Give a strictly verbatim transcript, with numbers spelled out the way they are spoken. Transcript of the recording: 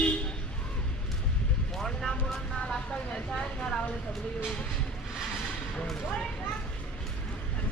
कोण ना म्हणून ना लास्टाक मेसाय रावले सगळे येवन.